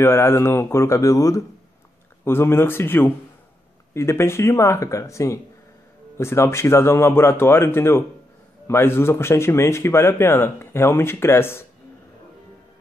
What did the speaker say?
Melhorada no couro cabeludo, usa o minoxidil. E depende de marca, cara. Assim, você dá uma pesquisada no laboratório, entendeu? Mas usa constantemente que vale a pena. Realmente cresce.